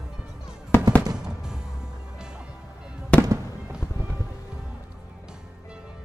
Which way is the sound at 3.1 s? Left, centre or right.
Centre.